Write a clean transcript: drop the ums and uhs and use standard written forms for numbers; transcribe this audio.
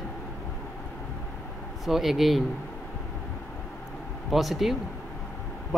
So again positive.